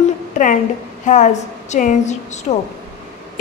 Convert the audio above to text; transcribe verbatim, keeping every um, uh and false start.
Trend has changed. Stop.